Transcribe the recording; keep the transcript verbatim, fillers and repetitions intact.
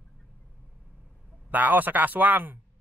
Tao saka aswang.